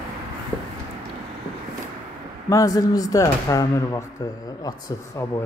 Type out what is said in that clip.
Mənzilimizdə təmir vaxtı açıq aboy.